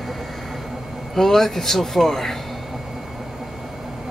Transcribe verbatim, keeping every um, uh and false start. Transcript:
I like it so far.